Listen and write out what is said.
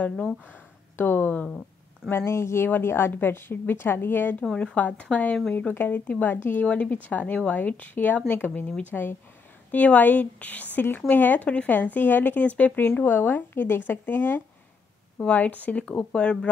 कर लूँ। तो मैंने ये वाली आज बेडशीट बिछा ली है, जो मेरी फातिमा है मेरी को कह रही थी बाजी ये वाली बिछाने वाइट, ये आपने कभी नहीं बिछाई। तो ये वाइट सिल्क में है, थोड़ी फैंसी है, लेकिन इस पर प्रिंट हुआ हुआ है, ये देख सकते हैं वाइट सिल्क ऊपर।